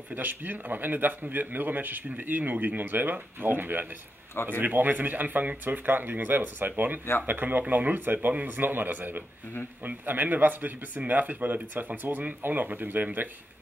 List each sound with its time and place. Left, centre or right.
0.1 s speech: right